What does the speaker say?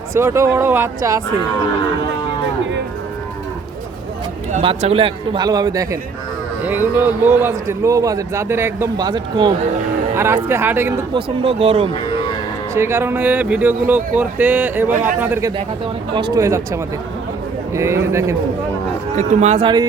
ছোট বড় বাচ্চা আছে। বাচ্চাগুলো একটু ভালোভাবে দেখেন। এগুলো লো বাজেটে, লো বাজেট, যাদের একদম বাজেট কম। আর আজকে হাটে কিন্তু প্রচণ্ড গরম, সেই কারণে ভিডিওগুলো করতে এবং আপনাদেরকে দেখাতে অনেক কষ্ট হয়ে যাচ্ছে আমাদের। এই যে দেখেন, একটু মাঝারি।